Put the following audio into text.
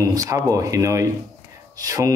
Sabo hinoi sung.